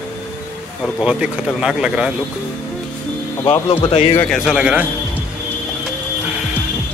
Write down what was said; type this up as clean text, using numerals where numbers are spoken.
और बहुत ही ख़तरनाक लग रहा है लुक। अब आप लोग बताइएगा कैसा लग रहा है।